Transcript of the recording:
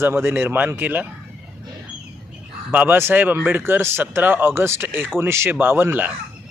समाजामध्ये निर्माण केला. बाबासाहेब आंबेडकर 17 ऑगस्ट 1952ला.